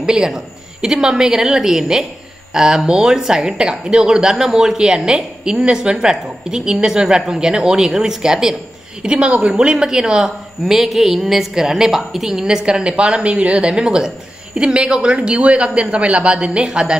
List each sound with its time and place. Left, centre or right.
0.0 s speech: centre